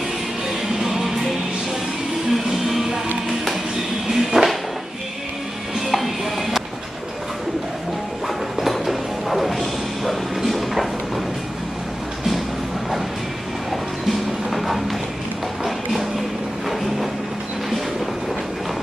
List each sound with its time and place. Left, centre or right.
0.7 s music: centre
4.1 s music: centre
5.8 s music: centre
8.6 s music: centre
14.5 s music: centre